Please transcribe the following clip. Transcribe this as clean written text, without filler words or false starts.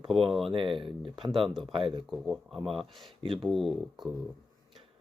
법원의 판단도 봐야 될 거고 아마 일부 그